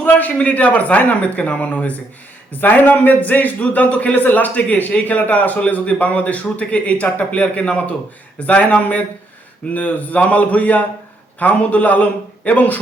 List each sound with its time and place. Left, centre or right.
0.0 s a man's voice: left